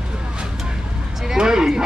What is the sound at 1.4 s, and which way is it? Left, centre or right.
Speech, centre.